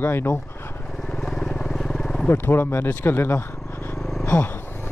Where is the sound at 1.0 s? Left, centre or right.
Centre.